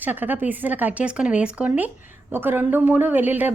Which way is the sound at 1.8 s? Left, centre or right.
Right.